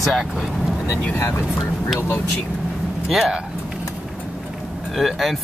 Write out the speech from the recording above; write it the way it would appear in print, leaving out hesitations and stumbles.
Exactly. And then you have it for real low cheap. Yeah. And